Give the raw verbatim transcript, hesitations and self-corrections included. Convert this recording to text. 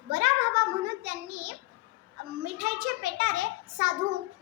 बरा व्हावा म्हणून त्यांनी मिठाईचे पेटारे साधू.